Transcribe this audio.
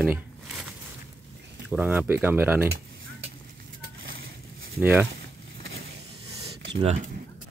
Ini kurang apik kameranya. Ini ya. Bismillah.